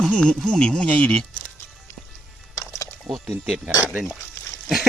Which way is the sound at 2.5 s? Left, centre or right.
Left.